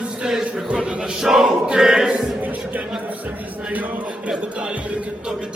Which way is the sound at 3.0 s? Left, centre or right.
Right.